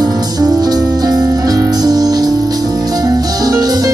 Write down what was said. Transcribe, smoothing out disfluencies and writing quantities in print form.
(no speech)